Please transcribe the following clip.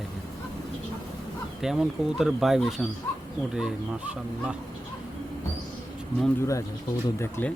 দেখেন তেমন কবুতরের ভাইব্রেশন, ওরে মাশাআল্লাহ, মন জুড়ায় যায় কবুতর দেখলে।